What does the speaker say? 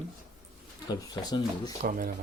Tabii tutarsan iyi olur. Kameraman.